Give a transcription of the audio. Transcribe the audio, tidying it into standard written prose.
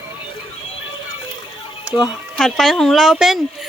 ตัวถัดไปของเราเป็น